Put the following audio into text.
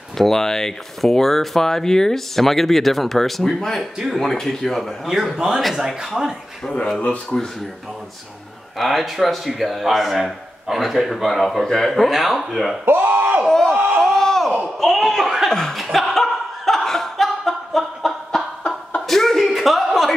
Like 4 or 5 years? Am I going to be a different person? We might want to kick you out of the house. Your bun is iconic. Brother, I love squeezing your bun so much. I trust you guys. All right, man. I'm going to cut your bun off, okay? Right now? Yeah. Oh! Oh! Oh my God! Dude, he cut my